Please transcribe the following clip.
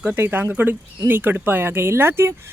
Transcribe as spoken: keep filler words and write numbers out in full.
துக்கத்தை தாங்க கொடு நீ கொடுப்பாயாக. எல்லாத்தையும்.